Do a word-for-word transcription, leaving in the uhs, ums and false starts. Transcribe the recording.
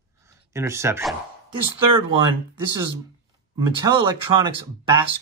Interception. This third one, this is Mattel Electronics Basket.